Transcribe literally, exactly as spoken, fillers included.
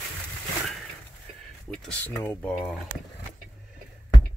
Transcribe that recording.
With the snowball.